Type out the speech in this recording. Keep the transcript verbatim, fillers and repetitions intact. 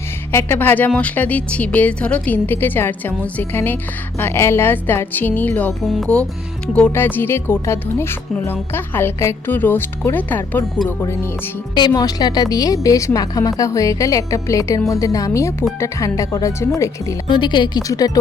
একটা ভাজা মশলা দিচ্ছি বেশ ধরো তিন থেকে চার চামচ, যেখানে এলাচ, দারচিনি, লবঙ্গ, গোটা জিরে, গোটা ধনে, শুকনো লঙ্কা হালকা একটু রোস্ট করে তারপর গুঁড়ো করে নিয়েছি। এই মশলাটা দিয়ে বেশ মাখা মাখা হয়ে গেলে একটা প্লেটের মধ্যে নামিয়ে পুরটা ঠান্ডা করার জন্য রেখে দিলাম। ওদিকে কিছুটা।